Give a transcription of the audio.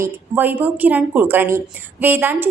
Vaibhav Kiran Kulkarni, Vedanta.